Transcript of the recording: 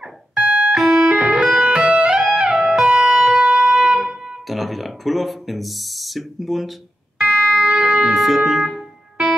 Danach wieder ein Pull-Off in den siebten Bund, in den vierten.